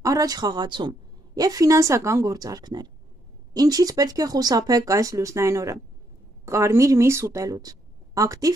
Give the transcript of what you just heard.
առաջխաղացում և ֆինանսական գործարքներ։ Ինչից պետք է խուսափեք այս լուսնային օրը։ Կարմիր միս ուտելուց, ակտիվ։